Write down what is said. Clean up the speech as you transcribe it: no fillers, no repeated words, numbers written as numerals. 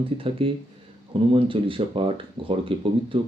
থাকে। হনুমান চল্লিশা পাঠ ঘরকে পবিত্র।